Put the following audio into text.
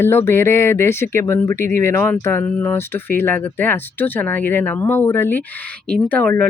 ಎಲ್ಲೋ ಬೇರೆ ದೇಶಕ್ಕೆ ಬಂದ್ಬಿಟ್ಟಿದ್ದೀವೇನೋ ಅಂತ ಅನ್ನೋಷ್ಟು ಫೀಲ್ ಆಗುತ್ತೆ, ಅಷ್ಟು ಚೆನ್ನಾಗಿದೆ. ನಮ್ಮ ಊರಲ್ಲಿ ಇಂಥ ಒಳ್ಳೊಳ್ಳೆ.